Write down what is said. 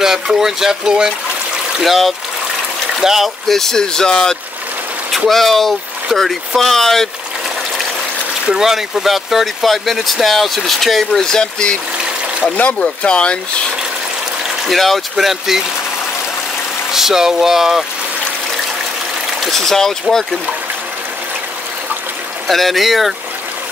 That 4-inch effluent, you know, now this is 12:35. It's been running for about 35 minutes now, so this chamber is emptied a number of times. You know, it's been emptied. So this is how it's working. And then here,